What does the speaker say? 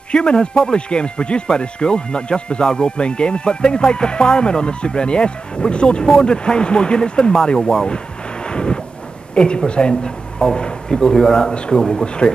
Human has published games produced by the school, not just bizarre role-playing games, but things like The Fireman on the Super NES, which sold 400 times more units than Mario World. 80% of people who are at the school will go straight